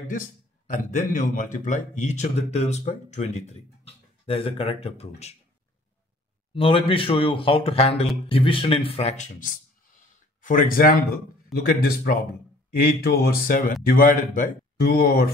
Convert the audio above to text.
This, and then you multiply each of the terms by 23. That is the correct approach. Now let me show you how to handle division in fractions. For example, look at this problem. 8 over 7 divided by 2 over